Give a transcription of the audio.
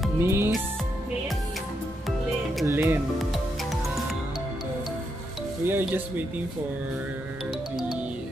Miss Lynn. We are just waiting for the